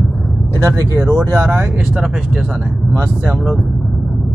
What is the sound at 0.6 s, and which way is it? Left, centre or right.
Speech, right.